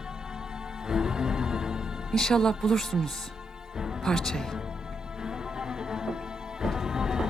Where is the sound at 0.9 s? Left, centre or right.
Centre.